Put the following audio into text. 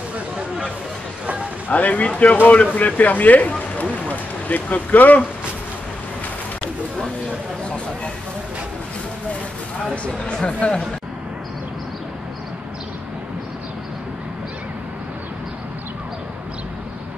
Allez, 8 euros le poulet fermier. Des cocos.